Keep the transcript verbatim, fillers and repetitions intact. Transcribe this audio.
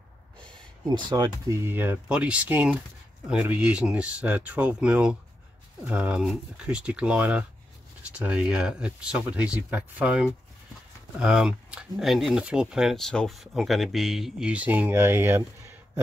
Inside the uh, body skin, I'm going to be using this uh, twelve mil um, acoustic liner, just a, uh, a self-adhesive back foam. Um, and in the floor plan itself, I'm going to be using a, um,